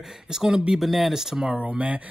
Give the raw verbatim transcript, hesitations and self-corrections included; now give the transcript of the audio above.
It's gonna be bananas tomorrow, man.